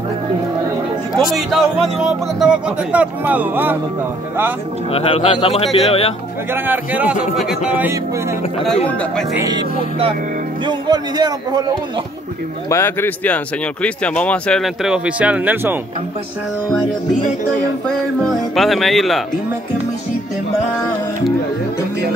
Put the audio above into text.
¿Y cómo estaba jugando y cómo puta te voy a contestar, pues, mado? ¿Ah? Estamos en video ya. El gran arquerazo fue que estaba ahí, pues, en la segunda. Pues sí, puta. Ni un gol me hicieron, pues solo uno. Vaya Cristian, señor Cristian, vamos a hacer la entrega oficial. Nelson. Han pasado varios días y estoy enfermo de ti. Páseme ahí la. Dime que me hiciste mal.